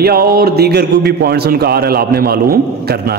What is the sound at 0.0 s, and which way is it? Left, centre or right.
A man's voice, right.